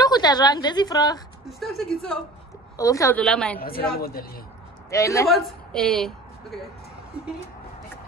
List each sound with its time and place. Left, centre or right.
0.0 s a woman's voice: centre
1.4 s a woman's voice: centre
3.6 s a woman's voice: left
4.9 s a woman's voice: centre